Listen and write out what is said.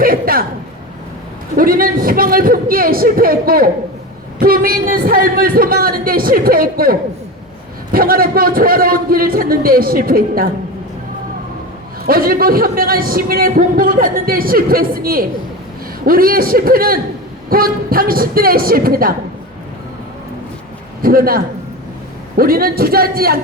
실패했다. 우리는 희망을 품기에 실패했고, 품위 있는 삶을 소망하는 데 실패했고, 평화롭고 조화로운 길을 찾는 데 실패했다. 어질고 현명한 시민의 공복을 갖는 데 실패했으니 우리의 실패는 곧 당신들의 실패다. 그러나 우리는 주저하지 않.